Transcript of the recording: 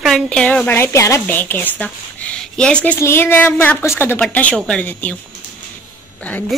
Front है और बड़ा ही प्यारा बैक है इसका। ये इसके स्लीव है। मैं आपको इसका दुपट्टा शो कर देती हूँ।